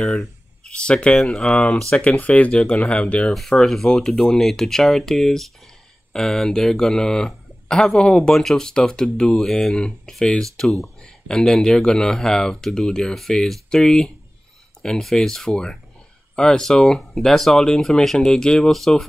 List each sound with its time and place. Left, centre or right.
0.0 s speech: centre
0.7 s speech: centre